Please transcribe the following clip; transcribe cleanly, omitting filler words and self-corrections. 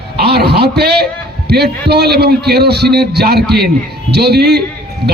আর হাতে পেট্রোল এবং কেরোসিনের জারকিন। যদি